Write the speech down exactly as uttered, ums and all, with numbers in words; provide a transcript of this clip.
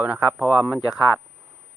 นะครับ เพราะว่ามันจะขาด